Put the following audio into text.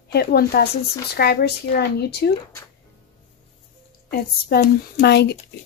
Hit 1,000 subscribers here on YouTube. It's been my